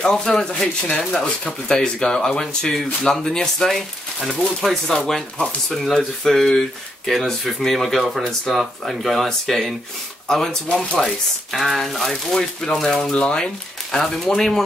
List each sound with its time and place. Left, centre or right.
0.0 s speech: centre
13.1 s speech: centre